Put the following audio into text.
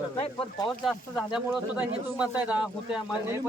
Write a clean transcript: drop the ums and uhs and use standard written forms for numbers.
नाही, पण पाऊस जास्त झाल्यामुळे सुद्धा ही तुम्ही म्हणताय ना होत्या मान्य आहे.